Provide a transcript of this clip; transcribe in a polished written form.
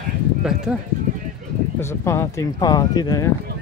Better. There's a parting party there.